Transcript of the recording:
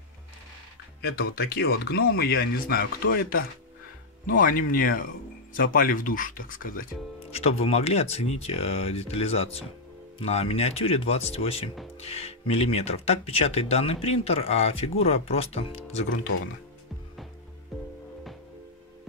Это вот такие вот гномы, я не знаю, кто это, но они мне запали в душу, так сказать. Чтобы вы могли оценить детализацию. На миниатюре 28 миллиметров. Так печатает данный принтер, а фигура просто загрунтована.